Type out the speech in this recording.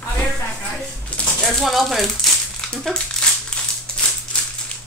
I'll be right back, guys. There's one opening.